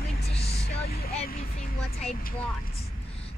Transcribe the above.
I'm going to show you everything what I bought.